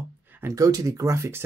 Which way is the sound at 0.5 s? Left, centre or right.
Right.